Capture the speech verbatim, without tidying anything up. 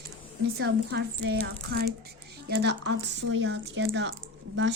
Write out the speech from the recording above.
Mesela bu harf veya kalp ya da ad soyad ya da baş.